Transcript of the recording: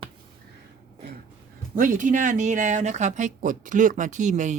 เมื่ออยู่ที่หน้านี้แล้วนะครับ ให้กดเลือกมาที่เม